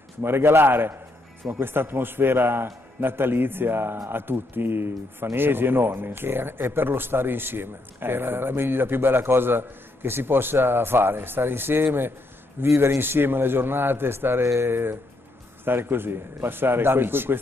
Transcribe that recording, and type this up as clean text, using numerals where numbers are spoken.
Insomma, regalare, insomma, questa atmosfera natalizia a tutti, fanesi e non. Insomma. Che è per lo stare insieme, che è la più bella cosa che si possa fare, stare insieme, vivere insieme le giornate, stare così, passare